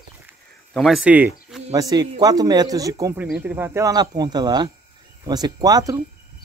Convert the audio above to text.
Então vai ser 4 metros de comprimento, ele vai até lá na ponta lá. Então vai ser 4.